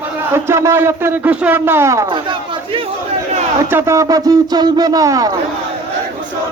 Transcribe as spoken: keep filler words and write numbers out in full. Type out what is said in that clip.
জামায়াতের ঘোষণা, চাঁদাবাজি চলবে না।